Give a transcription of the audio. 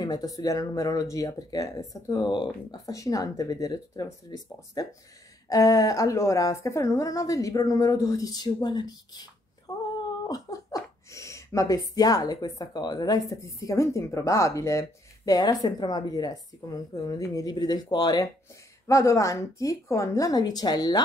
Mi metto a studiare numerologia perché è stato affascinante vedere tutte le vostre risposte. Allora, scaffale numero 9, libro numero 12, uguale a Niki. No! Ma bestiale questa cosa, dai, statisticamente improbabile. Beh, era sempre Amabili Resti, comunque uno dei miei libri del cuore. Vado avanti con La navicella.